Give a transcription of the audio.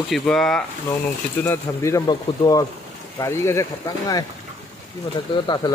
ꯍꯧꯈꯤꯕ ꯅꯣꯡ ꯅꯨꯡꯁꯤꯠꯇꯨꯅ ꯊꯝꯕꯤꯔꯝꯕ ꯈꯨꯗꯣꯜ, ꯒꯥꯔꯤꯒꯁꯦ ꯈꯇꯪ ꯉꯥꯏ ꯁꯤ ꯃꯊꯛꯇꯒ ꯇꯥꯁꯜꯂ꯫